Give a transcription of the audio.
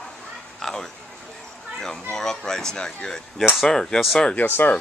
I was, you know, more upright's not good. Yes, sir. Yes, sir. Yes, sir.